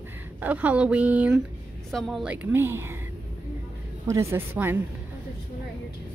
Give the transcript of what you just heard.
Of Halloween. So I'm all like, man, what is this one? Oh, there's one right here too.